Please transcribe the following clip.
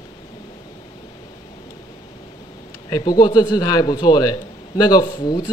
哎，不过这次它还不错嘞，那个福字。